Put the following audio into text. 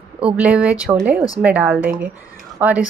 उबले हुए छोले उसमें डाल देंगे और।